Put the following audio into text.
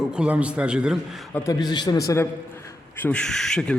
Kullanmanızı tercih ederim. Hatta biz işte mesela işte şu şekilde.